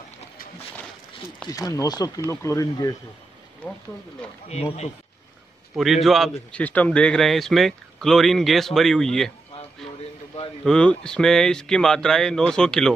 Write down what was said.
इसमें 900 kilo chlorine gas है। 900 kilo. 900। और ये जो आप सिस्टम देख रहे हैं इसमें क्लोरीन गैस भरी हुई है, तो इसमें इसकी मात्रा है 900 किलो।